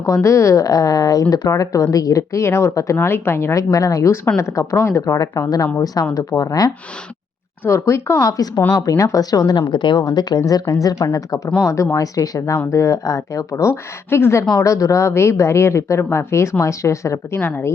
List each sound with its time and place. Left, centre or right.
0.0 s a woman's voice: left
7.6 s a woman's voice: left
8.3 s speech: left
9.6 s speech: left
10.0 s a woman's voice: left